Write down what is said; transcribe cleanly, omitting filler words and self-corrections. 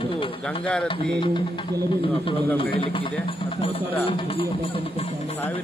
Ganga Aarti program ನಡೀಲಿಕ್ಕಿದೆ. ಅದಕ್ಕೋಸ್ಕರ ಸಾವಿರ.